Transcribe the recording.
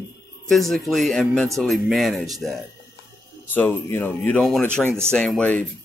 physically and mentally manage that. So, you know, you don't want to train the same way.